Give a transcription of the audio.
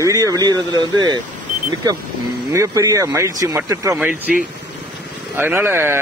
Video வெளியிடுறதுல வந்து மிகப்பெரிய மகிழ்ச்சி, மட்டற்ற மகிழ்ச்சி. அதனால.